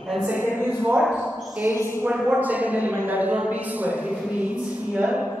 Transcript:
And second is what? A is equal to what? Second element, that is what? B square. It means here